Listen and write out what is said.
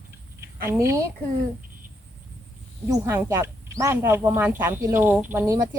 อันนี้คือ อยู่ห่างจากบ้านเราประมาณ 3 กิโล วันนี้มาเที่ยว